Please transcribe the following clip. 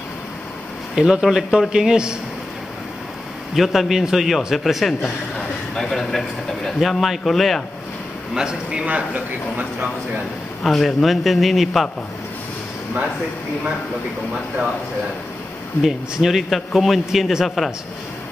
¿El otro lector quién es? Yo también soy yo, se presenta. Michael Andrés Altamirano. Ya, Michael, lea. Más se estima lo que con más trabajo se gana. A ver, no entendí ni papa. Más se estima lo que con más trabajo se gana. Bien, señorita, ¿cómo entiende esa frase?